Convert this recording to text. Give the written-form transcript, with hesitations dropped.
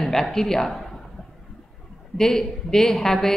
Bacteria, they have a